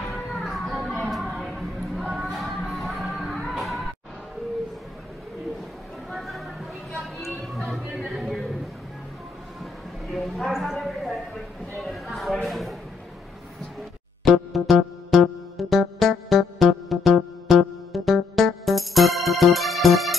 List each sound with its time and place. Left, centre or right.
0.0 s music: centre
6.0 s music: centre
10.1 s a sound: centre
14.2 s music: centre